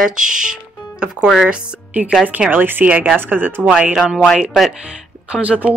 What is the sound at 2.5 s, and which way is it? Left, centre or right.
Speech, right.